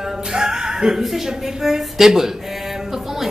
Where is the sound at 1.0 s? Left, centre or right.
Centre.